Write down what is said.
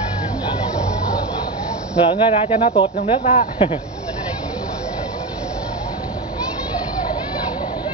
Ngửa người ra cho nó tuột trong nước đó.